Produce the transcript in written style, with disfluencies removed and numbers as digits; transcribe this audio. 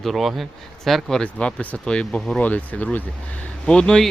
Дороги, церква Різдва Пресвятої Богородиці, друзі. По одній